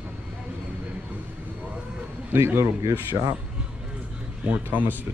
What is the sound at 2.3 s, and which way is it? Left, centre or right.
Speech, right.